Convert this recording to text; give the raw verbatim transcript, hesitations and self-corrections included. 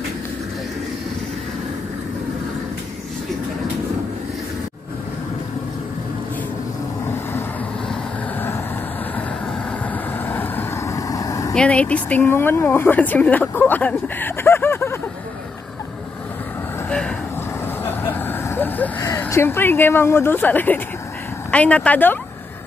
Yan ay testing mo ngon mo, simlakuan. Siyempre, ngay mangudol sa ay natadom?